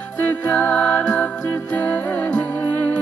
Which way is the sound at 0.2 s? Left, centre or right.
Left.